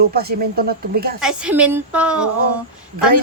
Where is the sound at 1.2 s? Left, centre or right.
Centre.